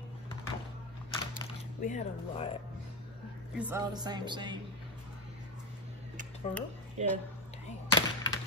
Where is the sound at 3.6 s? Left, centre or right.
Centre.